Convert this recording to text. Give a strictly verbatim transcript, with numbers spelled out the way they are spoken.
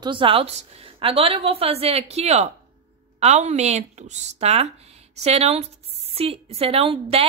Altos. Agora, eu vou fazer aqui, ó, aumentos, tá? Serão, se, serão dez.